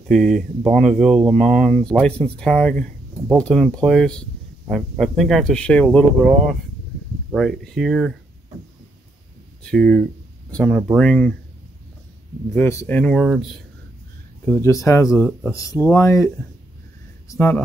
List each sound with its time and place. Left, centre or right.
0.1 s speech: centre
9.6 s speech: centre
12.5 s speech: centre
14.4 s speech: centre
17.3 s speech: centre